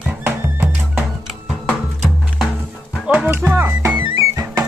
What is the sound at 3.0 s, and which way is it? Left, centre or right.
Music, centre.